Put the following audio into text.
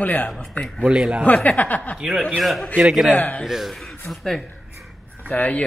Boleh lah, Mustang. Boleh lah. Kira, kira. Kira-kira. Kira. Mustang. Saya.